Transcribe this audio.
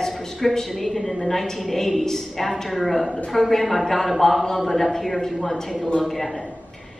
Prescription even in the 1980s. After the program, I've got a bottle of it up here if you want to take a look at it.